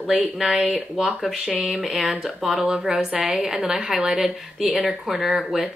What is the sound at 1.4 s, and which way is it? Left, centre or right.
Speech, right.